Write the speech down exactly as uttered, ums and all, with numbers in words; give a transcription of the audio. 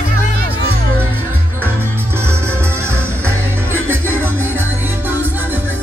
Que te quiero mirar y tus labios.